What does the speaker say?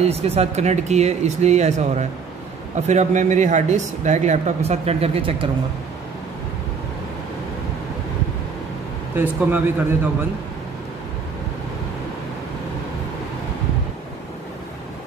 इसके साथ कनेक्ट की है इसलिए ये ऐसा हो रहा है। और फिर अब मैं मेरी hard disk direct laptop के साथ कनेक्ट करके चेक करूँगा। तो इसको मैं अभी कर देता हूँ बंद।